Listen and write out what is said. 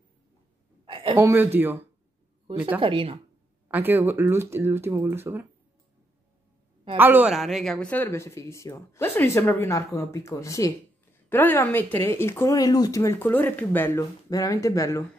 Oh mio Dio. Questa è carina. Anche l'ultimo quello sopra. Allora, raga, questo dovrebbe essere fighissimo. Questo mi sembra più un arco che un piccone. Sì. Però devo ammettere, il colore l'ultimo è il colore più bello. Veramente bello.